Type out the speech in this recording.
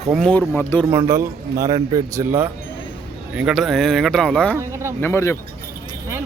కొమ్మూరు, మద్దూరు మండల్, నారాయణపేట జిల్లా. వెంకటరాములా? నెంబర్ చెప్పు.